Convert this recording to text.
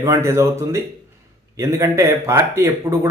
Advantage అవుతుంది. ఎందుకంటే party ఎప్పుడు కూడా.